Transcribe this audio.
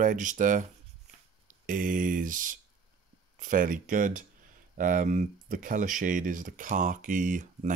Register is fairly good. The colour shade is the khaki.